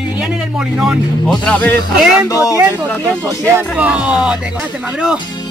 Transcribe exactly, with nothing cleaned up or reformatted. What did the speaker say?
Vivirían en el Molinón. Otra vez. Tiempo, tiempo, tiempo, tiempo. Te conoces, bro.